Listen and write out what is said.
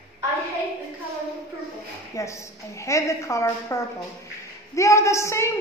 I hate the color purple. Yes, I hate the color purple. They are the same.